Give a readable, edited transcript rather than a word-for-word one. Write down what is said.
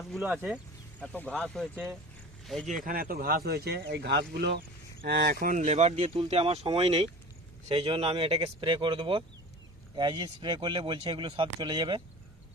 ঘাসগুলো আছে, এত ঘাস হয়েছে, এই যে এখানে এত ঘাস হয়েছে, এই ঘাসগুলো এখন লেবার দিয়ে তুলতে আমার সময় নেই, সেই জন্য আমি এটাকে স্প্রে করে দেবো। অ্যাজি স্প্রে করলে বলছে এগুলো সব চলে যাবে।